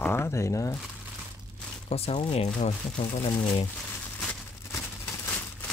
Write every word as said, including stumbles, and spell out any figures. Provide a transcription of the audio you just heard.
Thì nó có sáu ngàn thôi, nó không có năm ngàn.